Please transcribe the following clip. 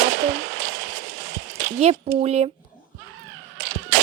Є пулі.